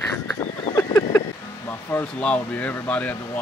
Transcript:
My first law would be everybody had to wash.